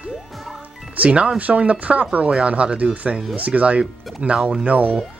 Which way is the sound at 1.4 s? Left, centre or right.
Right.